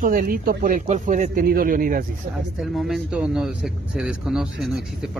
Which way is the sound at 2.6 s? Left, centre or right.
Centre.